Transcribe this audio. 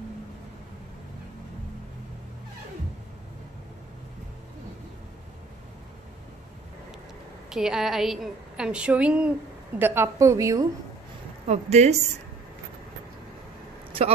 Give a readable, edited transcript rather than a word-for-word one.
Okay, I'm showing the upper view of this. So